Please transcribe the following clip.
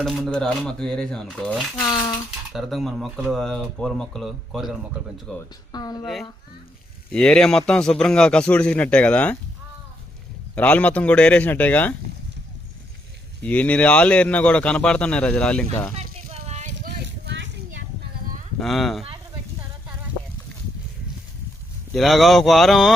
ముందుగా రాళ్ళు మొత్తం ఏరేసాం అనుకో, తర్వాత మన మొక్కలు, పూల మొక్కలు, కూరగాయల మొక్కలు పెంచుకోవచ్చు. అవును బాబా. ఏరియా మొత్తం శుభ్రంగా కసు ఉడిసినట్టే కదా, రాళ్ళు మొత్తం కూడా ఏరేసినట్టేగా. ఎన్ని రాళ్ళు ఏరినా కూడా కనపడుతున్నాయి రాజు రాళ్ళు ఇంకా. ఇలాగా ఒక వారం.